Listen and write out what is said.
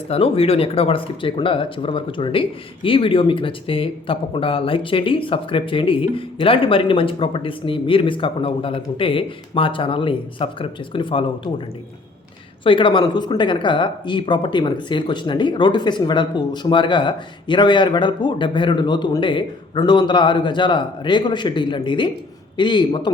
చేస్తాను. వీడియోని ఎక్కడ కూడా స్కిప్ చేయకుండా చివరి వరకు చూడండి. ఈ వీడియో మీకు నచ్చితే తప్పకుండా లైక్ చేయండి, సబ్స్క్రైబ్ చేయండి. ఇలాంటి మరిన్ని మంచి ప్రాపర్టీస్ని మీరు మిస్ కాకుండా ఉండాలనుకుంటే మా ఛానల్ని సబ్స్క్రైబ్ చేసుకుని ఫాలో అవుతూ ఉండండి. సో ఇక్కడ మనం చూసుకుంటే కనుక ఈ ప్రాపర్టీ మనకి సేల్కి వచ్చిందండి. రోడ్డు ఫేసింగ్ వెడల్పు సుమారుగా 26 వెడల్పు 72 లోతు ఉండే 206 గజాల రేకుల షెడ్ ఇల్లు అండి ఇది. ఇది మొత్తం.